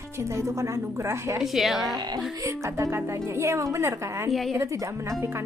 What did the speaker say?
Cinta itu kan anugerah ya. Iya. Kata-katanya. Ya emang benar kan? Iya. Kita tidak menafikan.